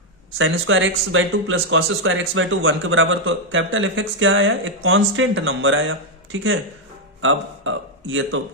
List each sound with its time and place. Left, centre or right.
0.4 s speech: right
7.2 s a man's voice: right